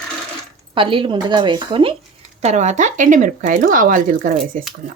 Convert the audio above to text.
పల్లీలు ముందుగా వేసుకొని తర్వాత ఎండుమిరపకాయలు, ఆవాలు, జీలకర్ర వేసేసుకుందాం.